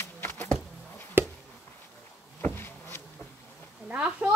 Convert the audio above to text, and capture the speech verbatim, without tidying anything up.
Danach schon.